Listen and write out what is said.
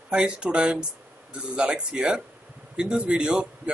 Hi students, this is Alex here. In this video, we are